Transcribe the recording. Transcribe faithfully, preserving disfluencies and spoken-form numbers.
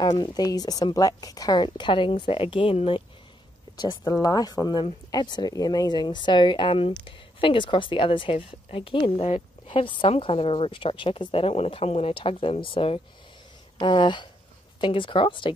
Um, these are some black currant cuttings that, again, like, just the life on them, absolutely amazing. So um, fingers crossed the others have, again, they have some kind of a root structure because they don't want to come when I tug them. So uh, fingers crossed.